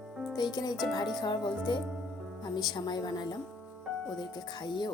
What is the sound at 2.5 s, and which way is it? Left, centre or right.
Speech, left.